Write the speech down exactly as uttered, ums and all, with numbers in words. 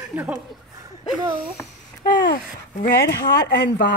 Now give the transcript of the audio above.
No. No. Ah, red hot and